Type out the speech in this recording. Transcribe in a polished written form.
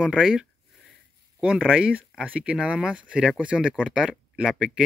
Con raíz, así que nada más sería cuestión de cortar la pequeña.